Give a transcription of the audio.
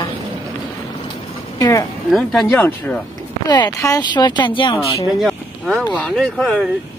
是。能蘸酱吃。对，他说蘸酱吃。蘸酱。嗯，往这块。